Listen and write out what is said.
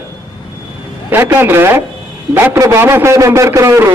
ಯಾಕಂದ್ರೆ ಡಾಕ್ಟರ್ ಬಾಬಾ ಸಾಹೇಬ್ ಅಂಬೇಡ್ಕರ್ ಅವರು.